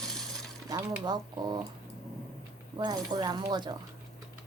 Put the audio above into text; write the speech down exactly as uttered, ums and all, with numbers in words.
나무 먹고. 뭐야, 이거 왜 안 먹어져?